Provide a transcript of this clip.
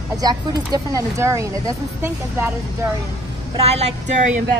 A jackfruit is different than a durian. It doesn't stink as bad as a durian, but I like durian better.